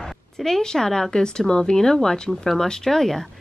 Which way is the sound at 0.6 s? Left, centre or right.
Centre.